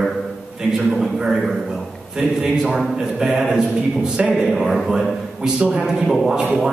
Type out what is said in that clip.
Things are going very, very well. Things aren't as bad as people say they are, but we still have to keep a watchful eye.